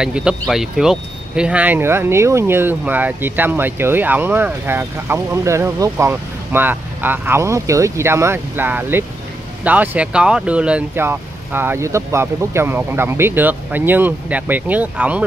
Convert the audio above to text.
YouTube và Facebook. Thứ hai nữa, nếu như mà chị Trâm mà chửi ổng á, thì ổng đưa lên Facebook, còn mà ổng chửi chị Trâm á là clip đó sẽ có đưa lên cho YouTube và Facebook cho một cộng đồng biết được. Nhưng đặc biệt nhất ổng.